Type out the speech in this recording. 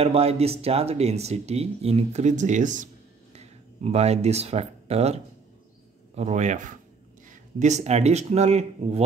Hereby this charge density increases by this factor rho f. This additional